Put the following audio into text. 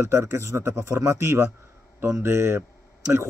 Resaltar que esta es una etapa formativa donde el